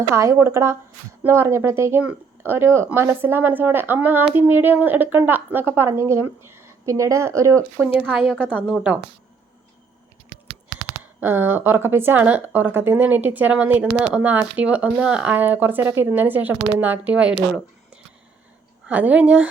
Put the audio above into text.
Hi കൊടുക്കടാ എന്ന് പറഞ്ഞപ്പോഴത്തേക്കും ഒരു മനസ്സില്ലാ മനസ്സോടെ അമ്മ ആദ്യം വീഡിയോ അങ്ങ് എടുക്കണ്ട എന്നൊക്കെ പറഞ്ഞെങ്കിലും പിന്നീട് ഒരു കുഞ്ഞു ഹായൊക്കെ തന്നു കേട്ടോ. ഉറക്കപ്പിച്ചാണ്. ഉറക്കത്തിൽ നിന്ന് എണീറ്റ് ഇച്ചേരം വന്ന് ഇരുന്ന് ഒന്ന് ആക്റ്റീവ്, ഒന്ന് കുറച്ച് നേരമൊക്കെ ഇരുന്നതിന് ശേഷം പുള്ളി ഒന്ന് ആക്റ്റീവായി വരുള്ളൂ. അത് കഴിഞ്ഞ്.